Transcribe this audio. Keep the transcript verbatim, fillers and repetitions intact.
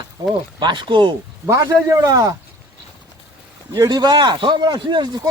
ও। বাসকো। বাস এই যে ওরা। এডি বাস। হ্যাঁ বড়া, সিরিয়াস।